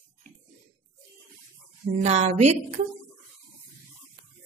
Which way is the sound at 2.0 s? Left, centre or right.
Right.